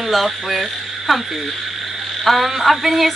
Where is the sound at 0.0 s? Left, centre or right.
Centre.